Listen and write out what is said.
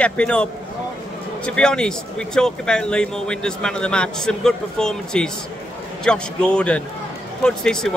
Stepping up. To be honest, we talk about Lee Moorwinder's man of the match, some good performances. Josh Gordon puts this away.